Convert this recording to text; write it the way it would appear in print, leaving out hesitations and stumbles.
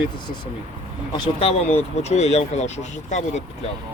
Це самі. А швидка вам от почує, я вам казав, що швидка буде петляти.